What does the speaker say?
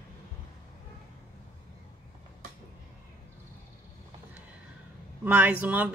Mais uma